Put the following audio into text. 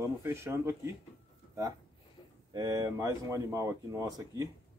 Vamos fechando aqui, tá? É mais um animal aqui nosso aqui.